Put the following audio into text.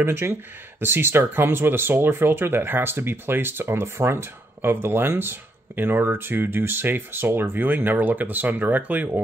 Imaging. The Seestar comes with a solar filter that has to be placed on the front of the lens in order to do safe solar viewing. Never look at the sun directly,